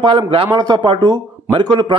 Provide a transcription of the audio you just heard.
పాలెం గ్రామాలతో పాటు మరికొన్ని.